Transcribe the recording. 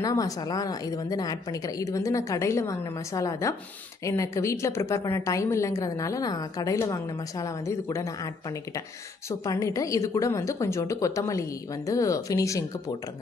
மசாலா இது வந்து நான் ஆட் பண்ணிக்கிறேன். இது வந்து நான் கடையில் வாங்கின மசாலா தான். எனக்கு வீட்டில் ப்ரிப்பேர் பண்ண டைம் இல்லைங்கிறதுனால நான் கடையில் வாங்கின மசாலா வந்து இது கூட நான் ஆட் பண்ணிக்கிட்டேன். ஸோ பண்ணிவிட்டு இது கூட வந்து கொஞ்சோண்டு கொத்தமல்லி வந்து ஃபினிஷிங்க்கு போட்டுருங்க.